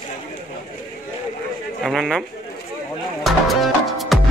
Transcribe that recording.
আপনার নাম? আমার নাম।